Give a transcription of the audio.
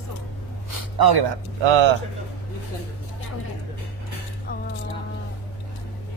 Okay ma'am. Okay.